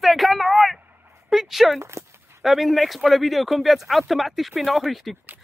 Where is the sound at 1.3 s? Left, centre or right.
Centre.